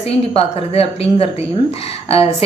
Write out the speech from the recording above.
சீண்டி பார்க்கறது அப்படிங்கிறதையும்.